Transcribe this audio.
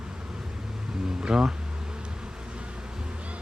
Dobra.